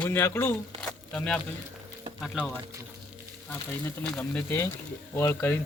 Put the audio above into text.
હું નીકળું, તમે આ આટલા વાત કહું, આ ભાઈને તમે ગમે તે ઓળ કરીને.